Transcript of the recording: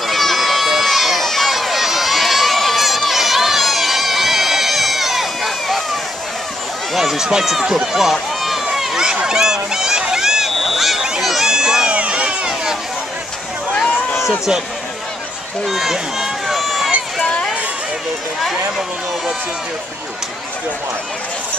Lasley spikes it to kill the clock. Here she comes. Here she comes. Sets up third down. And Grandma will know what's in here for you if you still want it.